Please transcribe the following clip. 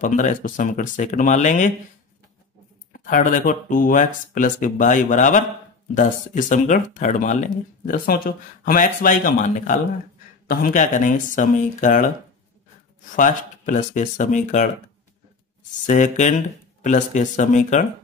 15, इसको समीकरण सेकंड मान लेंगे। थर्ड देखो 2x plus के y बराबर 10, इस समीकरण थर्ड मान लेंगे। जरा सोचो हमें x y का मान निकालना है, तो हम क्या करेंगे, समीकरण फर्स्ट प्लस के समीकरण सेकंड प्लस के समीकरण।